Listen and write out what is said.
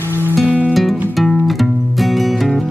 (no speech)